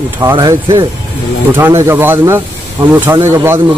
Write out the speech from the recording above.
उठा रहे थे। उठाने के बाद में।